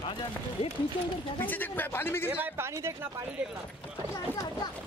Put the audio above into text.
ये पीछे उधर पीछे देख, पानी में गिर। भाई पानी देखना, पानी देखना।